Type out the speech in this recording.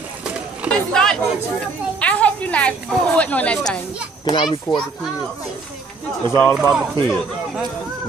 I hope you're not recording on that thing. Can I record the kids? It's all about the kids.